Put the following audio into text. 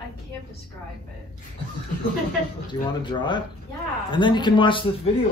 I can't describe it. Do you want to draw it? Yeah. And then you can watch this video.